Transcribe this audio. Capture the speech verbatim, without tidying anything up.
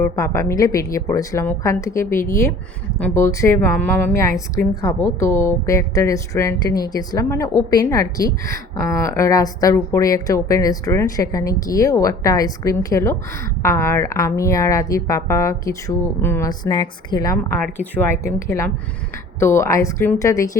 ওর পাপা মিলে বেরিয়ে পড়েছিলাম। ওখান থেকে বেরিয়ে বলছে, মাম্মা আমি আইসক্রিম খাবো। তো ওকে একটা রেস্টুরেন্টে নিয়ে গেছিলাম, মানে ওপেন আর কি, রাস্তার উপরে একটা ওপেন রেস্টুরেন্ট। সেখানে গিয়ে ও একটা আইসক্রিম খেলো, আর আমি আর আদির পাপা কিছু স্ন্যাক্স খেলাম আর কিছু আইটেম খেলাম। তো আইসক্রিমটা দেখে।